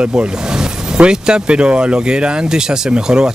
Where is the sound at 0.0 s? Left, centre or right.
Right.